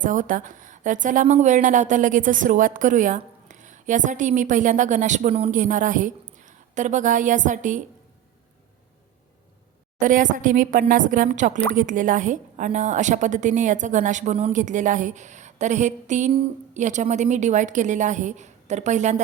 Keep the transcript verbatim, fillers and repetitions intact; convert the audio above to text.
होता. तर चला मग वेळ न लावता लगेचच सुरुवात करूया. यासाठी मी पहिल्यांदा गनाश बनवून घेणार आहे. तर बघा, यासाठी तर यासाठी मी पन्नास ग्रॅम चॉकलेट घेतलेलं आहे आणि अशा पद्धतीने याचं गनाश बनवून घेतलेलं आहे. तर हे तीन याच्यामध्ये मी डिवाईड केलेलं आहे. तर पहिल्यांदा.